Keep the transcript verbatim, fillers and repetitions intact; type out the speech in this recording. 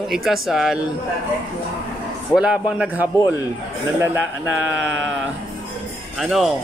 Ikasal, wala bang naghabol na lala, na ano?